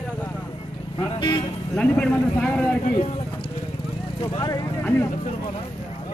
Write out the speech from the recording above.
నందిపేట మంత్రి సాగర్ గారికి.